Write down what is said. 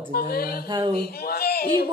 Ọdịnala ha o. Igbo.